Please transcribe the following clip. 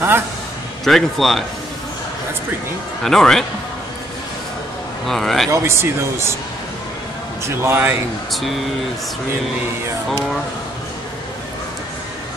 Huh? Dragonfly. That's pretty neat. I know, right? All right. You always see those July. 1, 2, 3, 4.